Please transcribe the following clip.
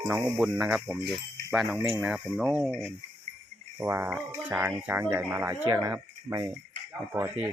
น้องอุบุญนะครับ ผมอยู่บ้านน้องเม่งนะครับ ผมโน่น เพราะว่าช้างใหญ่มาหลายเชือกนะครับ ไม่พอที่